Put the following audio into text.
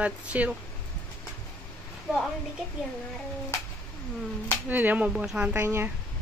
Kecil. Bohong dikit ya ngaruh. Ini dia mau buat lantainya.